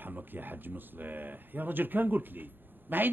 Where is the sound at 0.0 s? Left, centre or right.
Right.